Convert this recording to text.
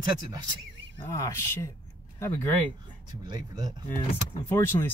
Tattoo. No, Ah, shit. That'd be great. Too late for that. And unfortunately,